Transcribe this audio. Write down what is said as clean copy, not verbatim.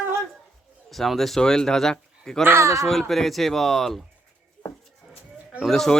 আমাদের সোহেল, দেখা যাক কি করে। আমাদের সোহেল পেরে গেছে বল। আমাদের সোহেল।